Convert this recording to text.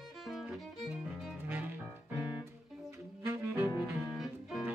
(no speech)